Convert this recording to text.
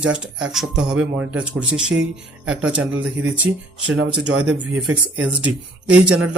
Just এক সপ্তাহ হবে মনিটাইজ করেছি, সেই একটা চ্যানেল দেখিয়ে দিচ্ছি, সেটার নাম হচ্ছে জয়দেব VFX SD। এই চ্যানেলটা।